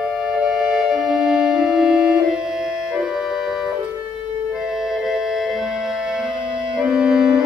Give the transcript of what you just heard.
(no speech)